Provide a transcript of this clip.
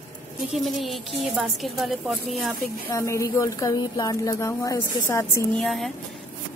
देखिए मैंने एक ही ये बास्केट वाले पॉट में यहाँ पे मेरीगोल्ड का भी प्लांट लगा हुआ है, उसके साथ सीनिया है।